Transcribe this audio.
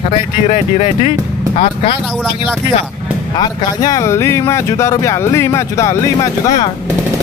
Ready, ready, ready. Harga tak ulangi lagi ya. Harganya 5 juta rupiah, 5 juta, 5 juta.